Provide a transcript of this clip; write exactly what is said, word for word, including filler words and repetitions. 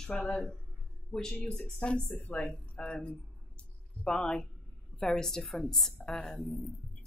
Trello, which are used extensively um, by various different um,